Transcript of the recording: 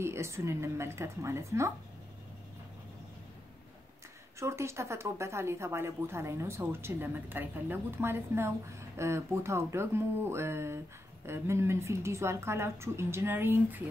እሱን እንመልከት ማለት ነው። Shortage ተፈጥሮበታል የተባለ ቦታ ላይ ነው ሰዎችን ለመቅጠር የፈለጉት ማለት ነው። ቦታው ደግሞ ምን ምን field ይዟል ካላችሁ engineering፣